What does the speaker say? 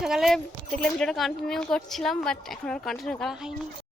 সকালে দেখলে ভিডিওটা কন্টিনিউ করছিলাম, বাট এখন আর কন্টিনিউ করা হয়নি।